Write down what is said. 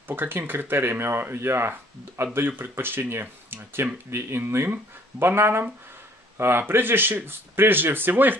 По каким критериям я отдаю предпочтение тем или иным бананам? Прежде всего, я